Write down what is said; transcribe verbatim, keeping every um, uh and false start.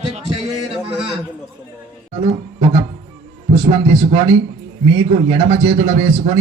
క్షయే నమః. ఒక పుష్పం తీసుకొని మీకు ఎడమ చేతిలో వేసుకొని.